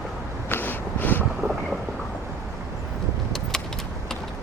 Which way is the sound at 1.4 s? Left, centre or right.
Right.